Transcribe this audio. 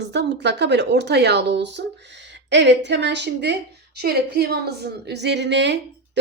Da mutlaka böyle orta yağlı olsun. Evet, hemen şimdi şöyle kıymamızın üzerine.